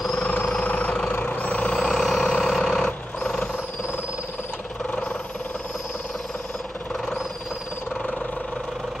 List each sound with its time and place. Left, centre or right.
0.7 s vehicle: left
1.1 s vehicle: left
1.8 s vehicle: centre